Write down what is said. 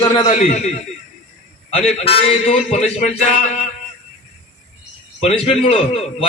करण्यात आली आणि पुणे येथून पनिशमेंटमुळं.